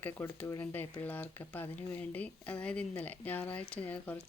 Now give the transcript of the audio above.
കൊടുത്തു വിടണ്ടേ പിള്ളേർക്ക്. അപ്പോൾ അതിനു വേണ്ടി, അതായത് ഇന്നലെ ഞായറാഴ്ച ഞാൻ കുറച്ച്.